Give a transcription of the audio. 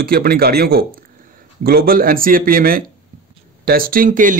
अपनी गाड़ियों को ग्लोबल NCAP में टेस्टिंग के।